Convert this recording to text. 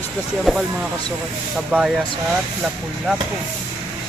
Isda si Ambal mga kasuki. Kabayas at lapu-lapu.